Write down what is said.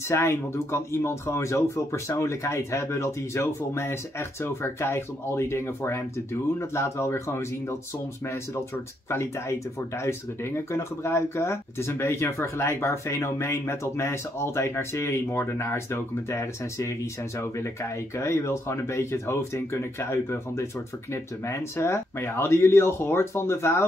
zijn, want hoe kan iemand gewoon zoveel persoonlijkheid hebben dat hij zoveel mensen echt zover krijgt om al die dingen voor hem te doen? Dat laat wel weer gewoon zien dat soms mensen dat soort kwaliteiten voor duistere dingen kunnen gebruiken. Het is een beetje een vergelijkbaar fenomeen met dat mensen altijd naar seriemoordenaars, documentaires en series en zo willen kijken. Je wilt gewoon een beetje het hoofd in kunnen kruipen van dit soort verknipte mensen. Maar ja, hadden jullie al gehoord van The Vow?